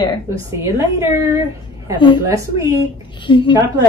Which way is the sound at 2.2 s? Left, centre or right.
Centre.